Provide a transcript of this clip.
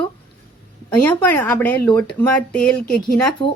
અહીંયા પણ આપણે લોટમાં તેલ કે ઘી નાખવું.